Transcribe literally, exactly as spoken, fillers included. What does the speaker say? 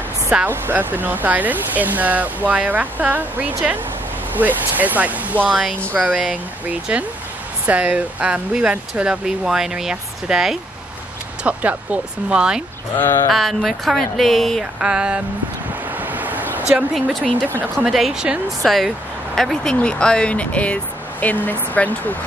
South of the North Island in the Wairarapa region, which is like wine growing region. So um, we went to a lovely winery yesterday, topped up, bought some wine, uh, and we're currently um, jumping between different accommodations. So everything we own is in this rental